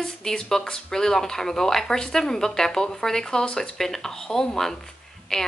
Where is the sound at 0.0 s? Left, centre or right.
Left.